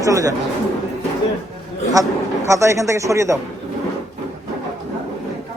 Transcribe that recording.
চলে যান। খাতা এখান থেকে সরিয়ে দাও।